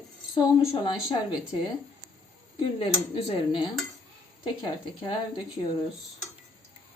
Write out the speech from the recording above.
Soğumuş olan şerbeti güllerin üzerine teker teker döküyoruz.